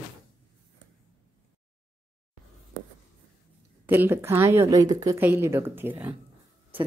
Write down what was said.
ತೆಲ್ಲು ಕಾಯೋಲು ಇದಕ್ಕೆ ಕೈಲಿಡೋಗ್ತೀರ.